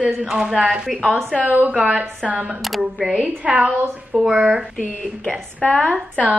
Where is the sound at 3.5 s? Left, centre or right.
Right.